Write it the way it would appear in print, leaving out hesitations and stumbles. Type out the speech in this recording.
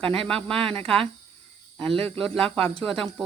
กันให้มากๆนะคะ เลิกลดละความชั่วทั้งปวง